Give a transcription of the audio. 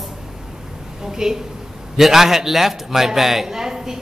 Okay. That I had left my bag. Left it.